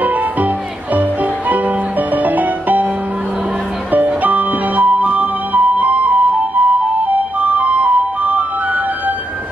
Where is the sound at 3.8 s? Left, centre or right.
Right.